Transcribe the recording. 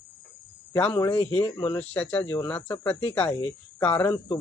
त्यामुळे हे मनुष्याच्या जीवनाचं प्रतीक आहे, कारण.